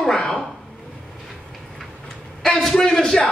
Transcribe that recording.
Around and scream and shout.